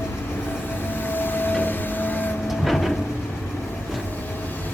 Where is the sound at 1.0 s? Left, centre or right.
Left.